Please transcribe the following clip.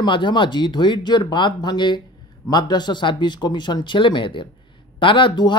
মাঝামাঝি ধৈর্যের বাঁধ ভাঙে মাদ্রাসা সার্ভিস কমিশন ছেলে মেয়েদের। তারা দু